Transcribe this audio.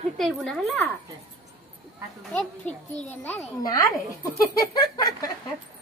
ଫିଟେଇବୁ ନା, ହେଲା? ଏ ଫିଟିଗଲା ରେ। ନା ରେ।